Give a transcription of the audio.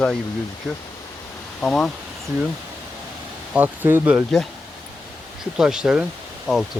Gibi gözüküyor. Ama suyun aktığı bölge şu taşların altı.